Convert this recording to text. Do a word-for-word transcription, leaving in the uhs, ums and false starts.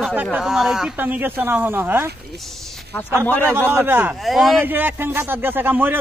তোমার এই কিপটামি গেছে না হনো? হ্যাঁ, আজকে মরে ভালো হবে। ওখানে যে এক ঠ্যাং গাতাত গেছে গা মরে।